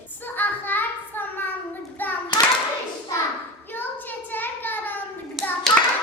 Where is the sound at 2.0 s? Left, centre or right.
Left.